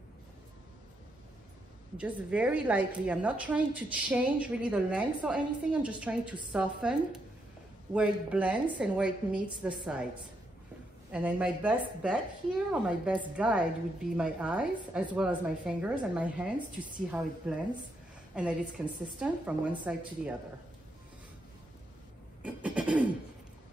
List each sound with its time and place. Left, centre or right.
2.0 s a woman's voice: centre
11.1 s a woman's voice: centre
22.4 s a sound: centre